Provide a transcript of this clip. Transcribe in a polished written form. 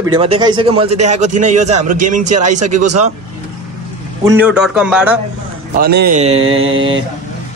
भिडियोमा देखाइसक्यो, मैले चाहिँ देखाएको थिइनँ। यो चाहिँ हाम्रो गेमिङ चेयर आइसकेको छ कुन्यो.कमबाट। अनि।